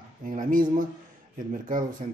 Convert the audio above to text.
En la misma, el mercado central.